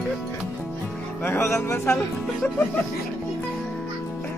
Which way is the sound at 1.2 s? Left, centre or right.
Left.